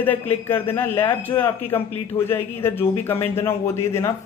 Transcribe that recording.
इधर क्लिक कर देना, लैब जो है आपकी कंप्लीट हो जाएगी। इधर जो भी कमेंट देना वो दे देना।